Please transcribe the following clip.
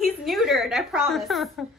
He's neutered, I promise.